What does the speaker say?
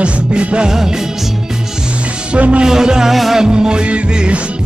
Vidas son ahora muy distintas.